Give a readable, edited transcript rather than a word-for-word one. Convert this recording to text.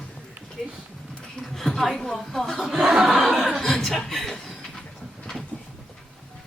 아이고 아파.